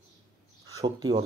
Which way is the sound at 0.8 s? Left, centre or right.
Centre.